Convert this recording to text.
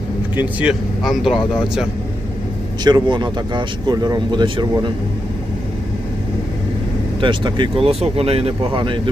В кінці Андрада, оця червона така, аж кольором буде червоним. Теж такий колосок у неї непоганий.